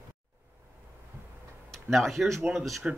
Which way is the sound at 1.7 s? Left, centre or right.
Centre.